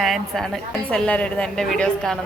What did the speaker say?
Fans ആണ്. Fans എല്ലാവരും ഇരുന്ന് എന്റെ വീഡിയോസ് കാണുന്നത്.